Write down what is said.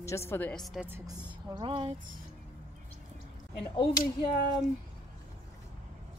Just for the aesthetics. All right, and over here.